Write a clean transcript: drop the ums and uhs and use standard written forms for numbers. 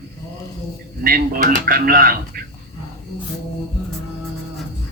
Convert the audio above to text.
เน้นบนกันล่าง